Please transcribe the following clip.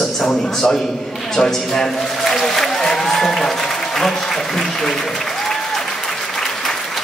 週年，所以再次咧，thank you so much, much appreciated。